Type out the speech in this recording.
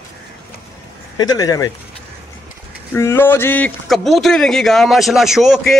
इधर ले जाए भाई। लो जी, कबूतरी रंगी गां माशाल्लाह, शौक।